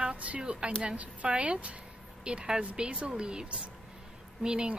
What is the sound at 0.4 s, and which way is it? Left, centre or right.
Speech, right.